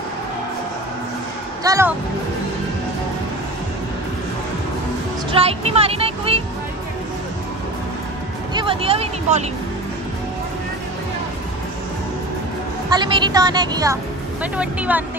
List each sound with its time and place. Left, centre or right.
1.6 s speech: centre
5.3 s speech: right
8.5 s speech: right
12.9 s speech: centre